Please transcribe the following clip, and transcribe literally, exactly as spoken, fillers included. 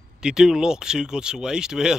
They do look too good to waste, really.